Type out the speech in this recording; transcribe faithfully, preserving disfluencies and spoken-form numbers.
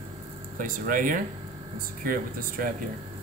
Place it right here and secure it with the strap here.